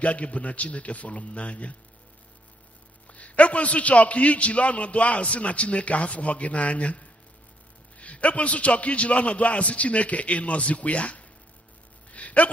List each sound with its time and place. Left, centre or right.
0.0 s a man's voice: left
3.1 s a man's voice: left
12.1 s a sound: left